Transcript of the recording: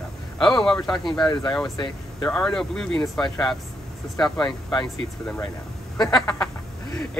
Oh, and while we're talking about it, as I always say, there are no blue Venus flytraps, so stop buying seeds for them right now.